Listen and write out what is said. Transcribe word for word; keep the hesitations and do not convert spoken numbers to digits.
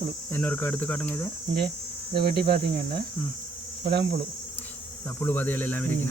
என்ன இருக்கா எடுத்து காட்டுங்க இதை. இங்கே இதை வெட்டி பார்த்தீங்கன்னா ம். புலம் புழு. இந்த புழு வதைகள் எல்லாம் இருக்கு.